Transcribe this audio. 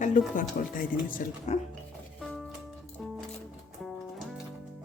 ಕಲ್ಲುಪ್ಪು ಹಾಕ್ಕೊಳ್ತಾ ಇದ್ದೀನಿ ಸ್ವಲ್ಪ.